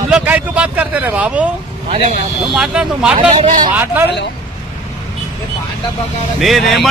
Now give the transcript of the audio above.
लोग काय को बात करते रे बाबू? నువ్వు మాట్లాడు, నువ్వు మాట్లాడు, మాట్లాడు. నేనేమ.